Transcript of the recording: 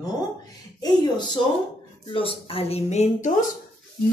¿No? Ellos son los alimentos.